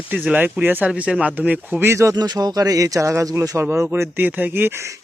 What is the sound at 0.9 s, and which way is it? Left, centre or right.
Speech, centre.